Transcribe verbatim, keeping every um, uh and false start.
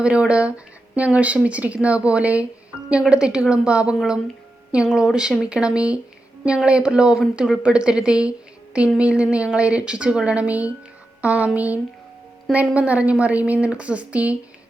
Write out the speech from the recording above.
അവരോട് ഞങ്ങൾ ക്ഷമിച്ചിരിക്കുന്നത് പോലെ ഞങ്ങളുടെ തെറ്റുകളും പാപങ്ങളും ഞങ്ങളോട് ക്ഷമിക്കണമേ. ഞങ്ങളെ പ്രലോഭനത്തിൽ ഉൾപ്പെടുത്തരുതേ, തിന്മയിൽ നിന്ന് ഞങ്ങളെ രക്ഷിച്ചു കൊള്ളണമേ. ആമീൻ. നന്മ നിറഞ്ഞ മറിയമേ, നിനക്ക് സ്വസ്തി.